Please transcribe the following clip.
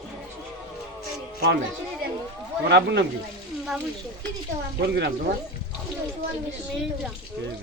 পারভেজ। তোমার আব্বুর নাম কি? বাবুল শেখ। কোন গ্রাম তোমার? মির্জা।